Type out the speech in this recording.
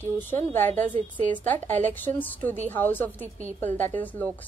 Where does it says that elections to the House of the People, that is Lok